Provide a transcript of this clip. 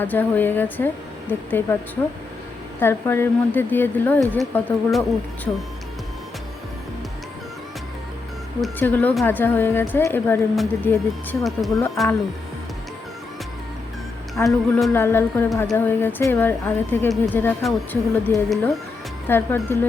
ভাজা হয়ে গেছে, দেখতেই পাচ্ছ। তারপর এর মধ্যে দিয়ে দিল এই যে কতগুলো উচ্ছেগুলো ভাজা হয়ে গেছে। এবার এর মধ্যে দিয়ে দিচ্ছে কতগুলো আলু। আলুগুলো লাল লাল করে ভাজা হয়ে গেছে। এবার আগে থেকে ভেজে রাখা উচ্ছেগুলো দিয়ে দিল। তারপর দিল।